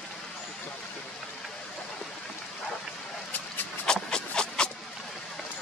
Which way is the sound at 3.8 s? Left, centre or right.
Left.